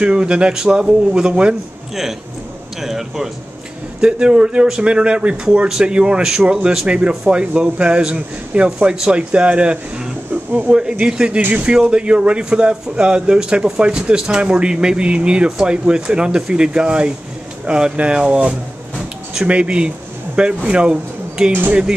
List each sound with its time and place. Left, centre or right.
0.0 s speech: right
2.8 s a man's voice: centre
4.0 s a man's voice: right
21.5 s speech: right